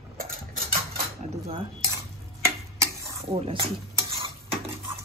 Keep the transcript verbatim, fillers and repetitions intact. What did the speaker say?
ꯑꯗꯨꯒ ꯑꯣꯠꯂꯁꯤ꯫